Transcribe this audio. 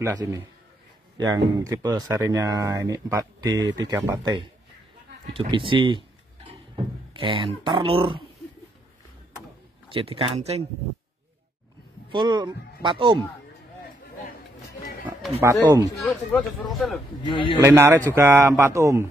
Ini yang tipe serinya ini 4D34T Mitsubishi Canter lur, jadi kancing full 4 ohm, 4 ohm. Lenare juga 4 ohm.